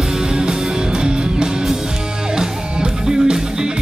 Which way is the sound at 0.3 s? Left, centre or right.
Centre.